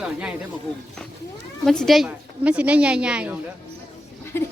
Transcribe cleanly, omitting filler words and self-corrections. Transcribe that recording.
ใหญ่ได้บ่คุม มันสิได้ใหญ่ พี่น้องเด้อ.